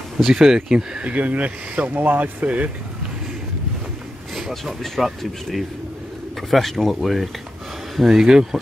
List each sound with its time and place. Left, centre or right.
0.3 s speech: centre
1.0 s speech: right
2.0 s speech: right
4.4 s speech: centre